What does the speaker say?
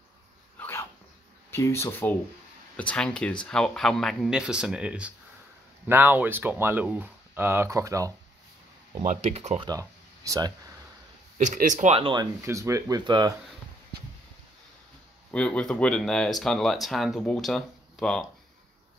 Look how beautiful the tank is, how magnificent it is. Now it's got my little crocodile, or my big crocodile, you say. It's quite annoying because with the wood in there, it's kind of like tanned the water, but